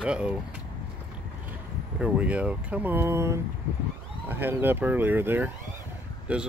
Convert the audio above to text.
Uh-oh. There we go. Come on. I had it up earlier there. Doesn't.